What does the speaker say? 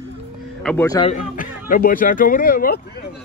That boy trying to come with us, bro.